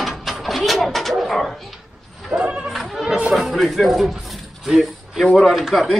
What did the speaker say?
Asta, spre exemplu, e o raritate.